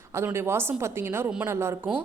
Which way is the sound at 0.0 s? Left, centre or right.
Centre.